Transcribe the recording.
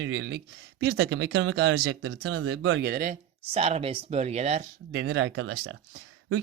Yönelik bir takım ekonomik ayrıcalıkları tanıdığı bölgelere serbest bölgeler denir arkadaşlar.